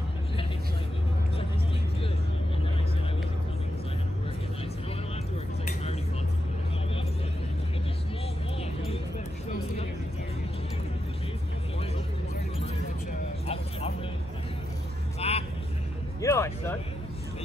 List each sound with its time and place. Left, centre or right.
13.5 s music: left
15.1 s vehicle: left
16.2 s music: centre